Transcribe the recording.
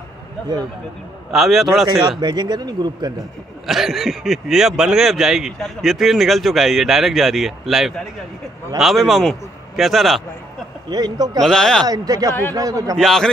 आप ये थोड़ा आप भेजेंगे तो नहीं ग्रुप के अंदर? ये अब बन गए, अब जाएगी। ये तीर निकल चुका है, ये डायरेक्ट जा रही है लाइव। हाँ भाई मामू, कैसा रहा? ये इनको मजा आया? इनसे क्या पूछना है? तो ये आखिरी।